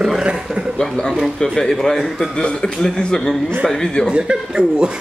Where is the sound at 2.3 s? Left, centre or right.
Centre.